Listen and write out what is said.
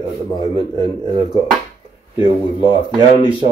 At the moment, and I've got to deal with life. The only